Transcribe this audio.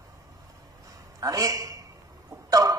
आणि कुट्टा.